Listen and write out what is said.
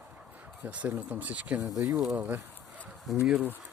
Я сильно там січки не даю, але в міру.